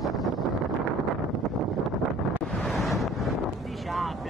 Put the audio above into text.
Di Ciampia.